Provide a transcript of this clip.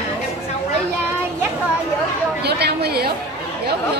Vô trong đi Diệu. Vô.